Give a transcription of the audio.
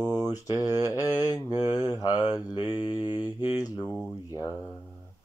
Durch der Engel, Halleluja.